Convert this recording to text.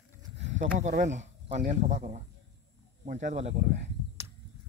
ସଫା କରବେ ନ, ପାଣ୍ଡିଆନ ସଫା କରବା, ପଞ୍ଚାୟତ ବାଲେ କରବେ।